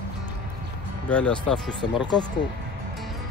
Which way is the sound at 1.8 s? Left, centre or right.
Centre.